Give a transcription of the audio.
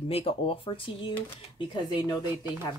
Make an offer to you because they know that they have